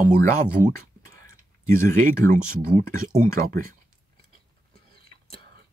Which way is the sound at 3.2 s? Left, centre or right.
Right.